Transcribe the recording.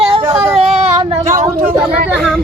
যাও, উঠো।